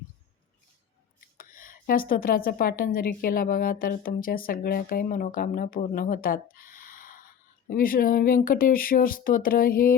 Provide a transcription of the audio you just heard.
या स्तोत्राचं पाठन जरी केला बघा तर तुमच्या सगळ्या काही मनोकामना पूर्ण होतात. व्यंकटेश्वर स्तोत्र हे.